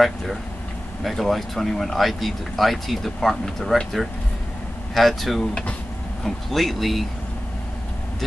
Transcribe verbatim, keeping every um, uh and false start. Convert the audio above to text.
Director, Mega Life twenty-one I D, I T Department Director, had to completely